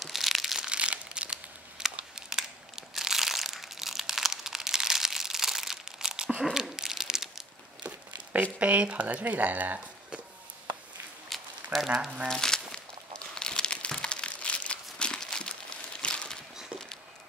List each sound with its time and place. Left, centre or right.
0.0 s crumpling: centre
0.6 s a sound: right
1.3 s crumpling: centre
2.2 s crushing: centre
5.9 s crumpling: centre
6.5 s a sound: centre
7.8 s speech: right
11.2 s a sound: centre
11.9 s speech: centre
12.3 s speech: centre
13.3 s crumpling: centre
16.0 s a sound: left